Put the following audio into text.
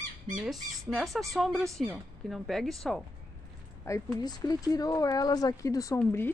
Nessa sombra assim, ó, que não pegue sol. Aí por isso que ele tirou elas aqui do sombrite.